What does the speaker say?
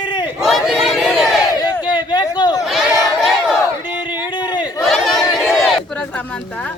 ಬೇಕೇ ಬೇಕು, ಹಿಡೀರಿ ಹಿಡೀರಿ. ಪುರ ಗ್ರಾಮ ಅಂತ.